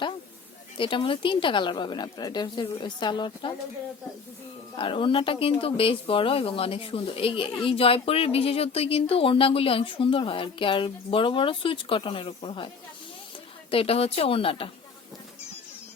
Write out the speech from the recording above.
তো এটার মধ্যে তিনটা কালার পাবেন আপনারা। এটা হচ্ছে সালোয়ারটা, আর ওড়নাটা কিন্তু বেশ বড় এবং অনেক সুন্দর। এই এই জয়পুরের বিশেষত্বই কিন্তু ওড়নাগুলি অনেক সুন্দর হয় আর কি, আর বড় বড় সুইচ কটনের উপর হয়। তো এটা হচ্ছে ওড়নাটা।